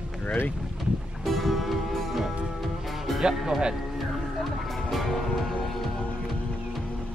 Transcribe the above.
You ready? Yep, go ahead.